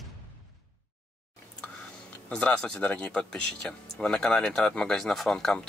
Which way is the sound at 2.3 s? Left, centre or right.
Centre.